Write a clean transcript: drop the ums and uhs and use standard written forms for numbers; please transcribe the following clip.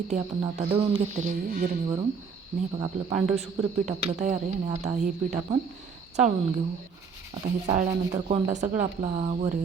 ते आपण आता दळून घेतलेलं आहे गिरणीवरून. आणि हे बघा, आपलं पांढरं शुभ्र पीठ आपलं तयार आहे. आणि आता हे पीठ आपण चाळून घेऊ. आता हे चाळल्यानंतर कोंडा सगळं आपला वर.